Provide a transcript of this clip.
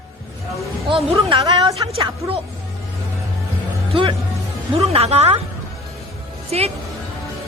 무릎 나가요. 상체 앞으로. 둘, 무릎 나가. 셋.